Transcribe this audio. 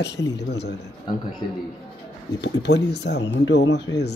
Ahlelile, kwenzakalani? Angikhahlelile. Ipholisa ngumuntu we-Home Affairs.